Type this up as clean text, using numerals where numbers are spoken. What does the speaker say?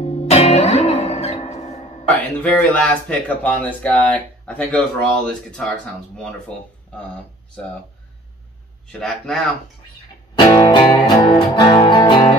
Alright, and the very last pickup on this guy, I think overall this guitar sounds wonderful. So, should act now.